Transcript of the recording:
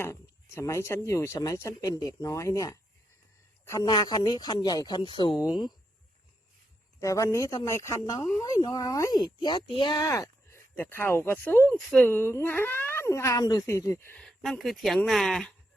สมัยฉันอยู่สมัยฉันเป็นเด็กน้อยเนี่ย คันนาคันนี้คันใหญ่คันสูง แต่วันนี้ทำไมคันน้อยน้อยเตี้ยเตี้ยแต่เข่าก็สูงสูงงามงามดูสินั่นคือเถียงนา